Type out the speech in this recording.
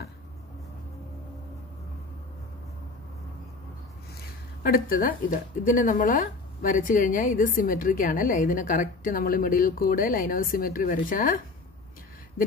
അടുത്തത് ഇത്. ഇതിനെ നമ്മൾ വരച്ചു കഴിഞ്ഞാൽ ഇത് സിമെട്രിക് ആണ് അല്ലേ? ഇതിന് കറക്റ്റ് നമ്മൾ മിഡിൽ കൂടെ line of symmetry വരച്ചാൽ.